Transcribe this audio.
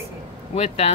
With them.